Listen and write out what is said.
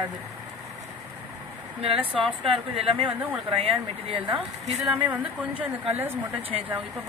இது நல்லா சாஃப்டாக இருக்கும். இது எல்லாமே வந்து உங்களுக்கு ரயான் மெட்டீரியல் தான். இது எல்லாமே வந்து கொஞ்சம் இந்த கலர்ஸ் மட்டும் சேஞ்ச் ஆகும். இப்போ.